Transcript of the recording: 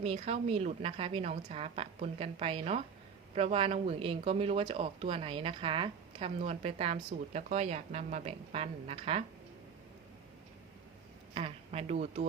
มีเข้ามีหลุดนะคะ พี่น้องจ๋าปะปนกันไปเนาะเพราะว่าน้องหวึงเองก็ไม่รู้ว่าจะออกตัวไหนนะคะคำนวณไปตามสูตรแล้วก็อยากนำมาแบ่งปันนะคะ อ่ะมาดูตัว